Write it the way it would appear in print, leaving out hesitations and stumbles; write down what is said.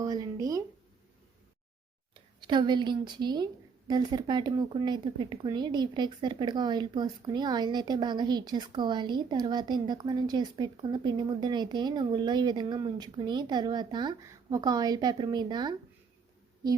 Stove వెలిగించి దలసరిపాటి మూకుడిని అయితే పెట్టుకుని డీప్ ఫ్రైకి సరిపడగా ఆయిల్ పోసుకుని ఆయిల్ని అయితే బాగా హీట్ చేసుకోవాలి. తర్వాత ఇందాక మనం చేసి పెట్టుకున్న పిండి ముద్దనైతే నువ్వుల్లో ఈ విధంగా ముంచుకుని తర్వాత ఒక ఆయిల్ పేపర్ మీద ఈ